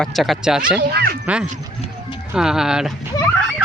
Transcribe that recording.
বাচ্চা কাচ্চা আছে, হ্যাঁ। আর।